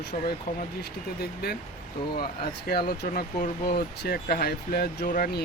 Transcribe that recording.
সবাই ক্ষমা দৃষ্টিতে দেখবেন। তো আজকে আলোচনা করব হচ্ছে একটা হাই ফ্লায়ার জোড়া নিয়ে।